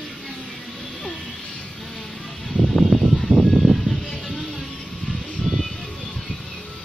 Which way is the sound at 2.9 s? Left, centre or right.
Centre.